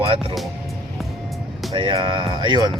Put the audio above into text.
Kaya ayun.